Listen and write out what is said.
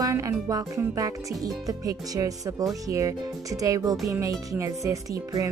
And welcome back to Eat the Picture. Sybil here. Today we'll be making a zesty bream.